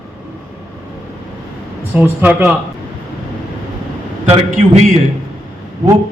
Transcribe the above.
संस्था का तरक्की हुई है, वो।